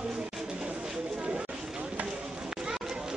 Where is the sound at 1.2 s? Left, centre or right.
Centre.